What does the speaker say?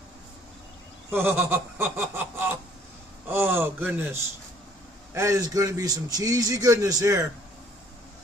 Oh, goodness. That is going to be some cheesy goodness here.